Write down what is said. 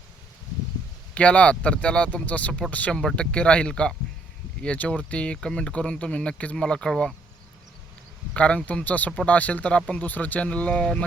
केला तर त्याला तुमचा सपोर्ट 100% राहील का? याच्यावरती कमेंट करून तुम्ही नक्कीच मला कळवा, कारण तुमचा सपोर्ट असेल तर आपण दुसरं चॅनल.